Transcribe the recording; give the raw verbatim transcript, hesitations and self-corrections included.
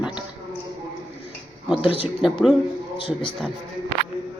అన్నమాట. ముద్దలు చుట్టినప్పుడు చూపిస్తాను.